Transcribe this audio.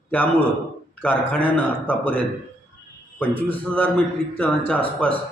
त्यामुळं कारखान्यानं आत्तापर्यंत 25,000 मेट्रिक टनाच्या आसपास.